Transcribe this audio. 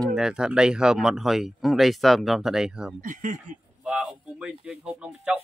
ដែលថាដីហើមមាត់ហុយដីសើមខ្ញុំថាដីហើម បាទអ៊ំពូមីងជើញហូបនំបញ្ចុក។